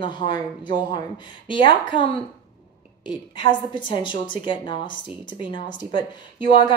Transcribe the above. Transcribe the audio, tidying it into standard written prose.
The home, your home. The outcome, it has the potential to get nasty, to be nasty, but you are